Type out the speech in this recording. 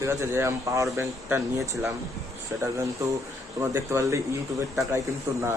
ঠিক আছে, যে আমি পাওয়ার ব্যাংকটা নিয়েছিলাম সেটা কিন্তু তোমরা দেখতে পারলে ইউটিউবের টাকায় কিন্তু না।